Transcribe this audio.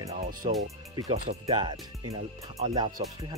So because of that, in a lapse of 300.